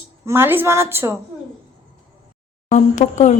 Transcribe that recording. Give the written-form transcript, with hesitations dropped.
মালিশ বানাচ্ছ? সম্পর্কর।